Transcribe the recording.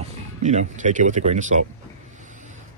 You know, take it with a grain of salt.